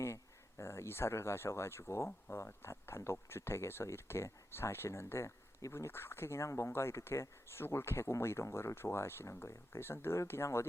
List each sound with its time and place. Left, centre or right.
0.6 s speech: left